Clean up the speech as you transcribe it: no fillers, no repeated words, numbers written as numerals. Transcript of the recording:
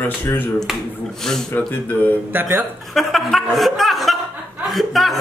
M'excuse, vous pouvez me traiter de. Tapette.